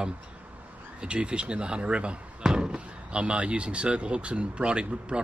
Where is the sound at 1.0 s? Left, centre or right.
Right.